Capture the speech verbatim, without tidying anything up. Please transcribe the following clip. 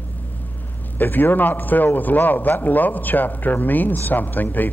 If you're not filled with love, that love chapter means something, people.